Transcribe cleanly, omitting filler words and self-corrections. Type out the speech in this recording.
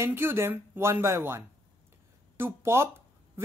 Enqueue them one by one. To pop,